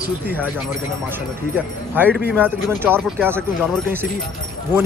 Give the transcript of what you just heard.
खूबसूरती है जानवर के अंदर माशाल्लाह, ठीक है। हाइट भी मैं तकरीबन 4 फुट कह सकता हूँ, जानवर कहीं से भी वो।